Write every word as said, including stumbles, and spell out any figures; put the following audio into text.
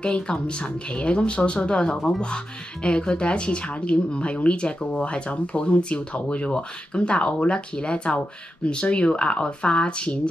機咁神奇嘅？咁嫂嫂都有同我講，哇！誒、佢第一次產檢唔係用呢隻嘅喎，係就咁普通照肚嘅啫喎。咁但係我好 lucky 咧，就唔需要額外花錢。